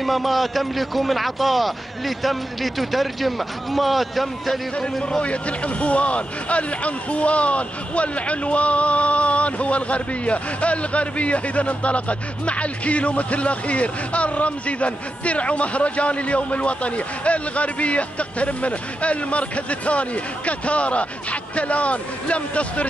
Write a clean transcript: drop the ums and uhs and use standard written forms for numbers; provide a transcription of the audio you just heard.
ما تملك من عطاء لتترجم ما تمتلك من رؤية العنفوان. العنفوان والعنوان هو الغربية. الغربية إذا انطلقت مع الكيلومتر الأخير. الرمز إذا درع مهرجان اليوم الوطني. الغربية تقترب منه المركز الثاني. كتارة حتى الآن لم تصدر.